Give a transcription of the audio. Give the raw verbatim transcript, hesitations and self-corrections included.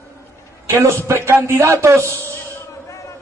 Que los precandidatos.